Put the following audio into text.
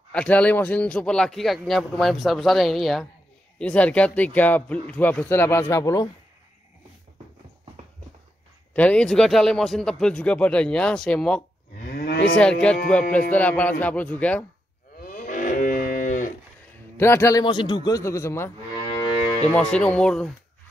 Ada limosin super lagi, kakinya lumayan besar-besar yang ini ya. Ini seharga 12.850. Dan ini juga ada limosin tebel juga badannya, semok. Ini seharga 12.850 juga. Dan ada limosin dugul sedulur semua. Limosin umur.